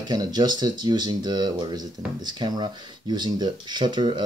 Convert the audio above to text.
I can adjust it using the, where is it in this camera, using the shutter.